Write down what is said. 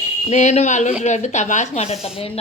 నేను వాళ్ళు రెండు తమాష మాట్లాడతాను. నేను.